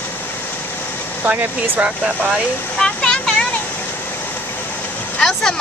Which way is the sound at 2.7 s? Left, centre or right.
Centre.